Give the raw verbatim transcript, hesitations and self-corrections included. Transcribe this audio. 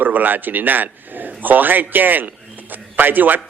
รมราชินีนาถขอให้แจ้ง ไปที่วัด